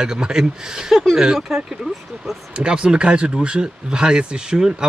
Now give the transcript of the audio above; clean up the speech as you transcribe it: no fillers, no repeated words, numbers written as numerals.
Allgemein. Haben wir nur kalt geduscht oder was? Gab es nur eine kalte Dusche, war jetzt nicht schön, aber.